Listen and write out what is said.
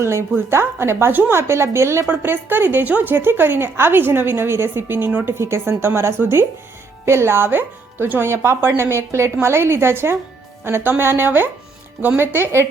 નહીં ભૂલતા અને બાજુમાં આપેલા બેલને પણ પ્રેસ કરી દેજો, જેથી કરીને આવી જ નવી નવી રેસીપીની નોટિફિકેશન તમારા સુધી પહેલાં આવે. તો જો, અહીંયા પાપડને મેં એક પ્લેટમાં લઈ લીધા છે અને તમે આને હવે ગમે તે.